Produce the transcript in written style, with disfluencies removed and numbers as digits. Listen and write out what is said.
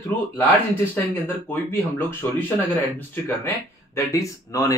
Through large intestine के अंदर कोई भी हम लोग सॉल्यूशन अगर एडमिनिस्टर कर रहे हैं, that is known.